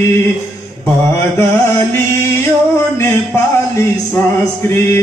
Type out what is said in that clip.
बदलियो नेपाली संस्कृति।